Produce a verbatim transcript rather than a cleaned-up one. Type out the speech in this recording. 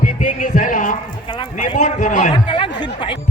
พี่ติ้งอยู่สายหลังนิมนต์เขาหน่อย กำลังขึ้นไป